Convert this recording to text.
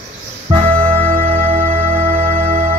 (no speech)